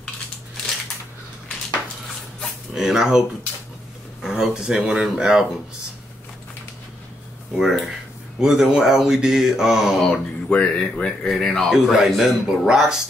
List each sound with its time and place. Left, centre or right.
2.7 s speech: centre
7.5 s speech: centre
10.1 s speech: centre
11.1 s speech: centre